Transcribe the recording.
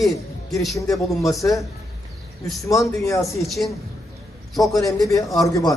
Girişimde bulunması Müslüman dünyası için çok önemli bir argüman.